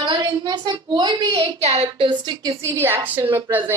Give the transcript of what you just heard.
अगर इनमें से कोई भी एक कैरेक्टरिस्टिक किसी रिएक्शन में प्रेजेंट।